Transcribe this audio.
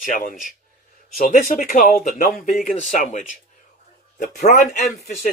Challenge. So this will be called the non-vegan sandwich. The prime emphasis